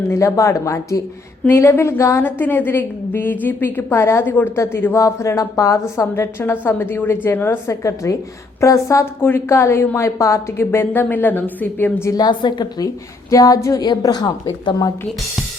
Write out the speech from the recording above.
നിലപാട് മാറ്റി. നിലവിൽ ഗാനത്തിനെതിരെ ബിജെപിക്ക് പരാതി കൊടുത്ത തിരുവാഭരണ പാത സംരക്ഷണ സമിതിയുടെ ജനറൽ സെക്രട്ടറി പ്രസാദ് കുഴിക്കാലയുമായി പാർട്ടിക്ക് ബന്ധമില്ലെന്നും സിപിഎം ജില്ലാ സെക്രട്ടറി രാജു എബ്രഹാം വ്യക്തമാക്കി.